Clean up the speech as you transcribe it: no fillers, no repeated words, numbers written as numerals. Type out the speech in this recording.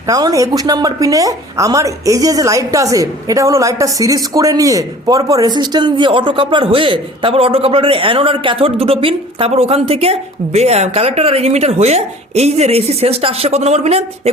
কারণ 21 নাম্বার পিনে আমার এই যে লাইটটা আছে, এটা হলো লাইটটা সিরিজ করে নিয়ে পরপর রেসিস্ট্যান্স দিয়ে অটো কাপলার হয়ে, তারপর অটো কাপলারের অ্যানোড আর ক্যাথোড দুটো পিন, তারপর ওখান থেকে কালেক্টর আর এমিটার হয়ে এই যে রেসিস্ট্যান্সটা আসছে কত নম্বর পিনে?